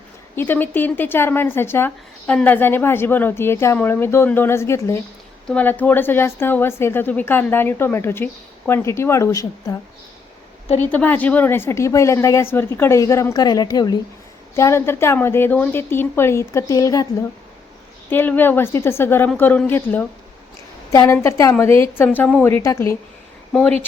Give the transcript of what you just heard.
इथं मी 3 ते 4 माणसाच्या अंदाजाने भाजी बनवते आहे, त्यामुळे मी दोन दोनच घेतले. तुम्हाला थोडंसं जास्त हवं असेल तर तुम्ही कांदा आणि टोमॅटोची क्वांटिटी वाढवू शकता. तर इथं भाजी बनवण्यासाठी पहिल्यांदा गॅसवरती कढई गरम करायला ठेवली. त्यानंतर त्यामध्ये 2 ते 3 पळी इतकं तेल घातलं. तेल व्यवस्थित असं गरम करून घेतलं. त्यानंतर त्यामध्ये 1 चमचा मोहरी टाकली. मोहरी.